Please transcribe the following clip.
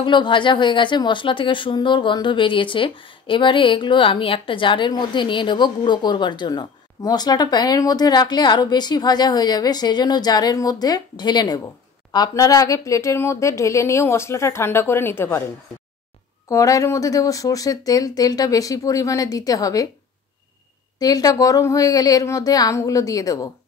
এগুলো ভাজা হয়ে গেছে, মশলা থেকে সুন্দর গন্ধ বেরিয়েছে। এবারে এগুলো আমি একটা জারের মধ্যে নিয়ে নেব গুঁড়ো করবার জন্য। মশলাটা প্যানের মধ্যে রাখলে আরও বেশি ভাজা হয়ে যাবে, সেই জন্য জারের মধ্যে ঢেলে নেব। আপনারা আগে প্লেটের মধ্যে ঢেলে নিয়েও মশলাটা ঠান্ডা করে নিতে পারেন। কড়াইয়ের মধ্যে দেবো সর্ষের তেল। তেলটা বেশি পরিমাণে দিতে হবে। তেলটা গরম হয়ে গেলে এর মধ্যে আমগুলো দিয়ে দেবো।